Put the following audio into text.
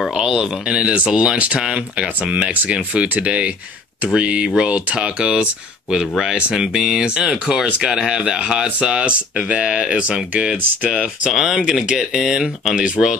All of them. And it is lunchtime. I got some Mexican food today. 3 rolled tacos with rice and beans. And of course, gotta have that hot sauce. That is some good stuff. So I'm gonna get in on these rolled